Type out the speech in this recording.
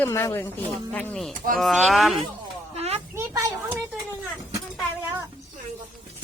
มาเบิ่งพี่ทางนี้ออม ครับมีปลาอยู่ข้างในตัวหนึ่งอ่ะ มันตายไปแล้วอะ